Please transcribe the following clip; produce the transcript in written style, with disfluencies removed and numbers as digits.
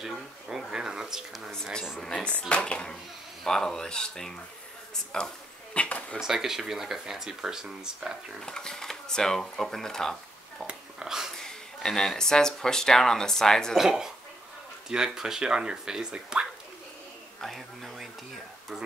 Oh man, that's kind of nice. Such a nice looking bottle-ish thing. Oh. Looks like it should be in like a fancy person's bathroom. So, open the top. Pull. Oh. And then it says push down on the sides of the... Oh. Do you like push it on your face? Like... I have no idea.